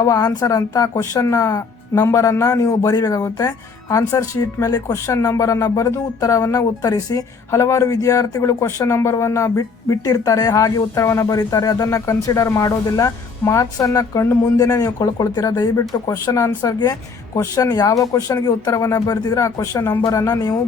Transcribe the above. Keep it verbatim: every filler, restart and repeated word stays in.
Answer ಅಂತ question ನಂಬರನ್ನು ನೀವು ಬರೀಬೇಕಾಗುತ್ತೆ. ಆನ್ಸರ್ ಶೀಟ್ ಮೇಲೆ ಕ್ವಶನ್ ನಂಬರನ್ನು ಬರೆದು ಉತ್ತರವನ್ನು ಉತ್ತರಿಸಿ. ಹಲವಾರು ವಿದ್ಯಾರ್ಥಿಗಳು ಕ್ವಶನ್ ನಂಬರನ್ನು ಬಿಟ್ ಬಿಟ್ಟಿರ್ತಾರೆ, ಹಾಗೆ ಉತ್ತರವನ್ನು ಬರೀತಾರೆ. ಅದನ್ನು ಕನ್ಸಿಡರ್ ಮಾಡೋದಿಲ್ಲ. ಮಾರ್ಕ್ಸನ್ನು ಕಣ್ಣು ಮುಂದೆನೇ ನೀವು ಕಳ್ಕೊಳ್ತೀರಾ. ದಯವಿಟ್ಟು ಕ್ವಶನ್ ಆನ್ಸರ್ಗೆ ಕ್ವಶನ್ ಯಾವ ಕ್ವಶನ್ಗೆ ಉತ್ತರವನ್ನು ಬರೆದಿದ್ರೆ ಆ ಕ್ವಶನ್ ನಂಬರನ್ನು ನೀವು.